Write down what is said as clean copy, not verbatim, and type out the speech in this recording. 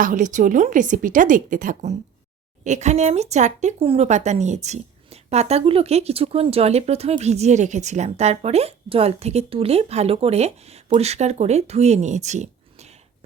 তাহলে চলুন রেসিপিটা দেখতে থাকুন। এখানে আমি 4টে কুমড়ো পাতা নিয়েছি। পাতাগুলোকে কিছুক্ষণ জলে প্রথমে ভিজিয়ে রেখেছিলাম, তারপরে জল থেকে তুলে ভালো করে পরিষ্কার করে ধুয়ে নিয়েছি।